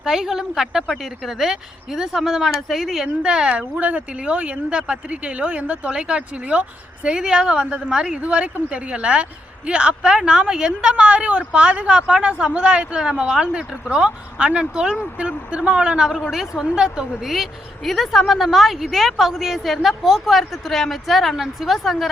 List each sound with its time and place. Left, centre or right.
0.0 s a woman's voice: centre
16.1 s a woman's voice: centre